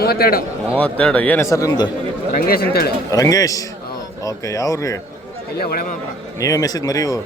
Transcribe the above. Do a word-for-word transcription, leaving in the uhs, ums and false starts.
ಮೂವತ್ತೆರಡು. ಮೂವತ್ತೆರಡು. ಏನು ಹೆಸರು ನಿಮ್ಮದು? ರಂಗೇಶ್ ಅಂತೇಳಿ. ರಂಗೇಶ್, ಓಕೆ. ಯಾವ್ರಿ? ಇಲ್ಲೇ ಹೊಳೆ ಮಾತ್ರ. ನೀವೇ ಮೆಸೇಜ್ ಮರಿವು.